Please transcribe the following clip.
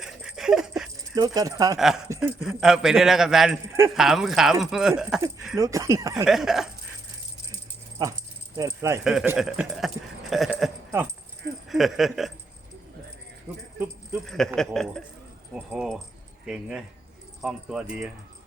นกกระทาง เอาเป็นได้แล้วกัปตันขำขำ นกกระทาง เอาเป็นไร เอา ตุ๊บตุ๊บตุ๊บโอ้โห โอ้โห เก่งเลย คล่องตัวดี